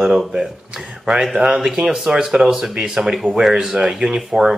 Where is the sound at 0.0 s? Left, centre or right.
Centre.